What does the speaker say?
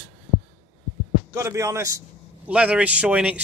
Got to be honest, leather is showing its